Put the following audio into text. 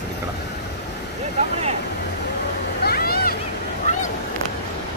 ఇక్కడ.